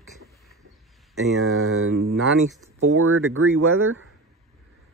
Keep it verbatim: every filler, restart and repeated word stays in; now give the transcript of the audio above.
In ninety-four degree weather.